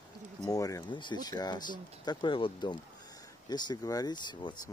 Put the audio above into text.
Море. Мы сейчас. Такой вот дом. Если говорить, вот.